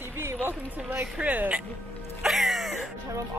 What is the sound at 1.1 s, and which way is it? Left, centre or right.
Speech, right.